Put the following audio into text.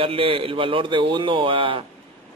Darle el valor de 1 a